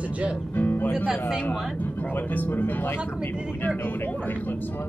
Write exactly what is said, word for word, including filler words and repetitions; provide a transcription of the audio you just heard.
A jet. What, Is it that same uh, one? What this would have been like for Well, how come we didn't hear it people who didn't know what an before? eclipse was.